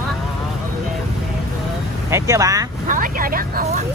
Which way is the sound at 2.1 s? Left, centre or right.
Centre.